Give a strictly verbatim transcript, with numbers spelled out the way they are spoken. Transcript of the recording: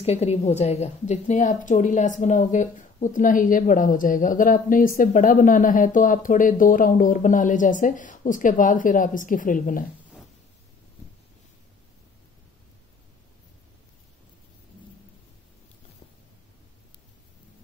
के करीब हो जाएगा। जितनी आप चौड़ी लैस बनाओगे उतना ही ये बड़ा हो जाएगा। अगर आपने इससे बड़ा बनाना है तो आप थोड़े दो राउंड और बना ले जैसे, उसके बाद फिर आप इसकी फ्रिल बनाएं।